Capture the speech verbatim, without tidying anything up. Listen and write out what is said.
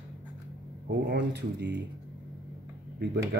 Hold on to the ribbon.